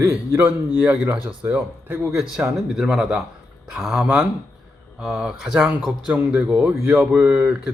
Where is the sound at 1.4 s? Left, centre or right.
Right.